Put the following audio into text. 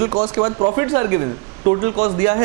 Cost के बाद profits are given, total cost दिया है।